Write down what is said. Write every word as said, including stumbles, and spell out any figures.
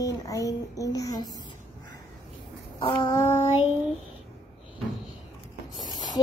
I in has I.